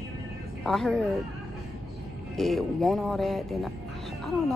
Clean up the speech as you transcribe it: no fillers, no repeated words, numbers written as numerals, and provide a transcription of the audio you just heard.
I heard it won't all that. Then I don't know.